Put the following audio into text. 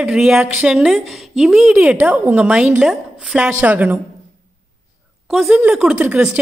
ரியாக்ஷன்னு இமீடியட்டாக உங்கள் மைண்டில் ஃப்ளாஷ் ஆகணும். கொஸ்டினில் கொடுத்துருக்கிற.